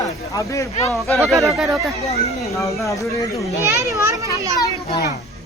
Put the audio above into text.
அப்படியே போலாம், உட்காரு. உட்காரு உட்காரு உட்காரு. அவ்வளவுதான், அப்படியே எடுத்து.